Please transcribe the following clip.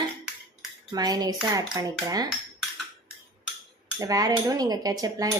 மயனீஸும் add பண்ணிக்கிறேன். இந்த வேறு எதுவும் நீங்கள் கெச்சப்லாம்.